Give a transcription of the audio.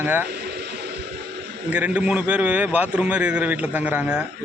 இங்கே 2-3 பேர் பாத்ரூமே இருக்கிற வீட்டில் தங்குறாங்க.